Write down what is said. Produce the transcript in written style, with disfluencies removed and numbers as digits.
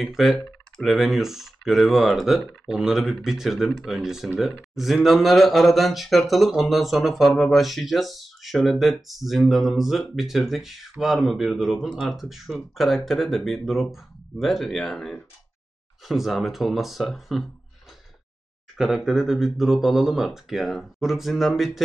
Ve Revenues görevi vardı. Onları bir bitirdim öncesinde. Zindanları aradan çıkartalım. Ondan sonra farm'a başlayacağız. Şöyle Dead zindanımızı bitirdik. Var mı bir drop'un? Artık şu karaktere de bir drop ver yani. Zahmet olmazsa. Şu karaktere de bir drop alalım artık ya. Grup zindan bitti.